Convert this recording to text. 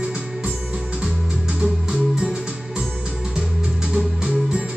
(no speech)